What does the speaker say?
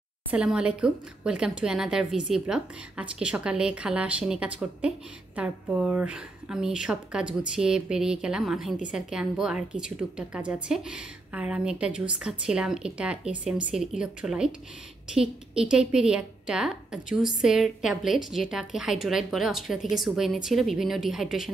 আসসালামু আলাইকুম, welcome to another busy blog. আজকে সকালে খালা আসেনি কাজ করতে, তারপর আমি সব কাজ গুছিয়ে বেরিয়ে গেলাম। মানহাইন্তি স্যারকে আনবো, আর কিছু টুকটাক কাজ আছে। আর আমি একটা জুস খাচ্ছিলাম, এটা এসএমসির ইলেকট্রোলাইট, ঠিক এই টাইপেরই একটা জুসের ট্যাবলেট যেটাকে হাইড্রোলাইট বলে, অস্ট্রেলিয়া থেকে সুবা এনেছিল বিভিন্ন ডিহাইড্রেশন।